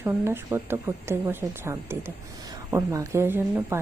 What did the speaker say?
সন্ন্যাস করতো, প্রত্যেক বছর ঝাঁপ দিত। ওর মাকে ওই জন্য।